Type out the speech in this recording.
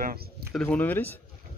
Telefon nomeringiz?